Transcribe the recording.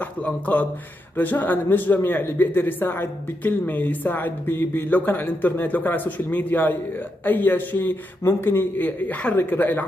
تحت الأنقاض. رجاء من الجميع اللي بيقدر يساعد بكلمه، يساعد لو كان على الإنترنت، لو كان على ال social media، اي شيء ممكن يحرك الرأي العام.